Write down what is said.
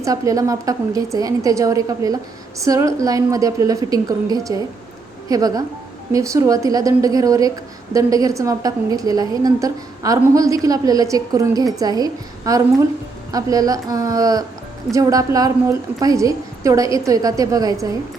आपल्याला माप टाकून घ्यायचं आहे आणि त्याच्यावर एक आपल्याला सरळ लाईनमध्ये आपल्याला फिटिंग करून घ्यायचे आहे. हे बघा, मी सुरुवातीला दंडघेरवर एक दंडघेरचं माप टाकून घेतलेलं आहे. नंतर आर्महोल देखील आपल्याला चेक करून घ्यायचं आहे. आर्महोल आपल्याला जेवढा आपला आर्महोल पाहिजे तेवढा येतो आहे का ते बघायचं आहे.